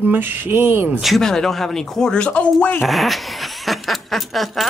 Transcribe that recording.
Machines. Too bad I don't have any quarters. Oh, wait!